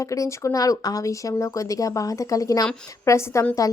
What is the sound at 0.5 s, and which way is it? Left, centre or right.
A woman's voice, left.